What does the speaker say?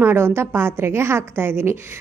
ಮಾಡುವಂಥ ಪಾತ್ರೆಗೆ ಹಾಕ್ತಾಯಿದ್ದೀನಿ.